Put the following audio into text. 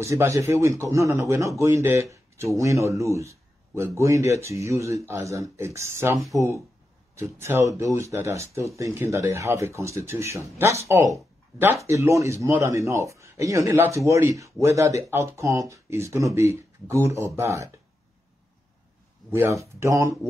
Sí bá ṣe fẹ́ win. No, we're not going there to win or lose. We're going there to use it as an example to tell those that are still thinking that they have a constitution. That's all. That alone is more than enough. And you don't need to worry whether the outcome is going to be good or bad. We have done.